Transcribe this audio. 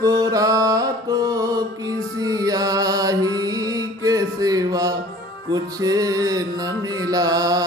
मुस्कुरा तो की सियाही के सिवा कुछ न मिला।